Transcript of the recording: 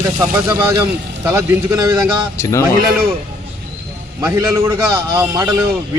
సభ్య సమాజం తల దించుకునే విధంగా మహిళలు కూడా ఆ మాటలు.